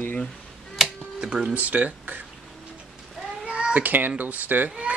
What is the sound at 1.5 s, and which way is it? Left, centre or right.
Speech, right.